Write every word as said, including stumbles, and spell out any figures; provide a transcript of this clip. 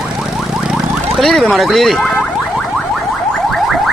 ကလေးတွေဘယ်မှာလဲကလေးတွေ။